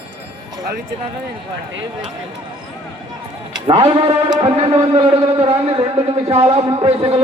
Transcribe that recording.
నాలుగో రౌండ్ 1200 అడుగుల దూరాన్ని 2 నిమిషాల 30 సెకండ్లు.